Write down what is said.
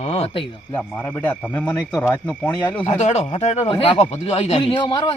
બતાવી દો. એટલે મારા બેટા, તમે મને એક તો રાતનું પાણી આલ્યું છે. હા તો હેડો, હટો હેડો, કાકો ભત્રીજો આવી જાય. પૂરી નેવો મારવા.